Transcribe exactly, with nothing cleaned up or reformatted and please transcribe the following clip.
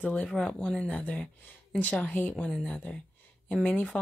Deliver up one another, and shall hate one another. And many false